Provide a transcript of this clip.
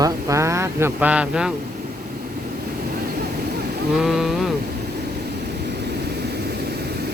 ปลา พี่น้อง ปลาพี่น้อง